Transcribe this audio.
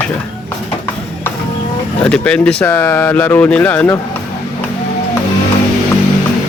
Siya. Depende sa laro nila, ano.